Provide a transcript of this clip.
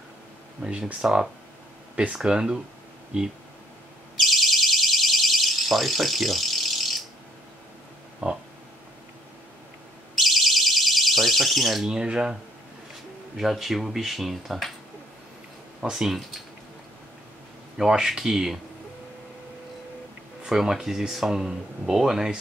Imagina que você está lá pescando e só isso aqui, ó. Ó. Só isso aqui na linha já ativa o bichinho, tá? Assim, eu acho que foi uma aquisição boa, né?